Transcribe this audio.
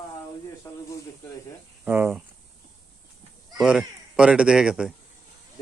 ওই যে সবে গরু দেখতে রয়েছে। ও, পরে পরে এটা দেখে গেছে।